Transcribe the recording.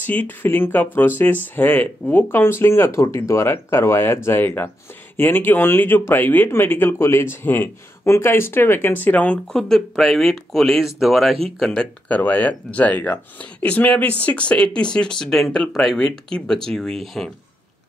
Seat filling का process है वो काउंसलिंग अथॉरिटी द्वारा करवाया जाएगा। यानी कि ओनली जो private medical college हैं उनका stray vacancy round खुद प्राइवेट कॉलेज द्वारा ही कंडक्ट करवाया जाएगा। इसमें अभी 680 seats dental private की बची हुई हैं।